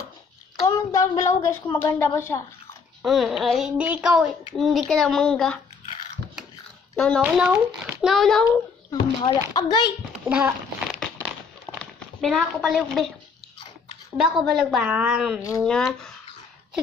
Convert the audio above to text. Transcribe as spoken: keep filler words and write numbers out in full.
Comment down below guys kung maganda ba siya. Mm, ay, hindi ikaw, hindi ka na mangga. No, no, no. No, no. Ang bahala. Agay! Da. Bina ako palihog, be. Be ako balag ba? Na.